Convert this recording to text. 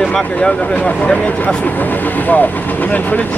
Màkka, Yàlla dafa leen wax dem leen ci Afrique. Waaw, dem leen fële ci.